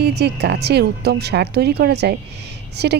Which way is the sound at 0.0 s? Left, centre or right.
Right.